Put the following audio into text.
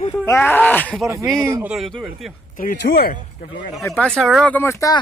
¡Ah! ¡Por fin! Otro youtuber, tío. Otro youtuber. Qué flojera. ¿Qué pasa, bro? ¿Cómo estás?